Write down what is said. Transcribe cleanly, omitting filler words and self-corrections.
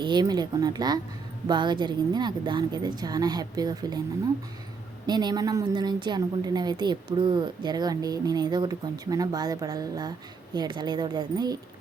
ఏమీ లేకున్నట్ల బాగా జరిగింది. నాకు దానికైతే చాలా హ్యాపీగా ఫీల్ అయినాను. నేను ఏమన్నా ముందు నుంచి అనుకుంటున్నవైతే ఎప్పుడూ జరగవండి. నేను ఏదో ఒకటి కొంచెమైనా బాధపడాలా, ఏడ్చాలా, ఏదో ఒకటి జరుగుతుంది.